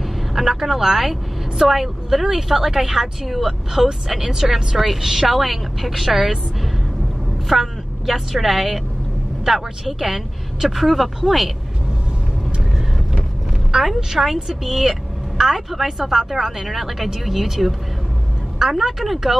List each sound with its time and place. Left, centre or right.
0.3 s a woman's voice: centre
13.8 s a woman's voice: centre